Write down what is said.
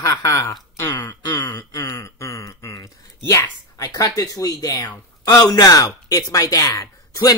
Ha ha. Yes, I cut the tree down. Oh no, it's my dad. Trim.